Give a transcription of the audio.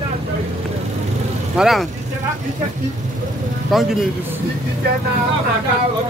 Madam, come give me this.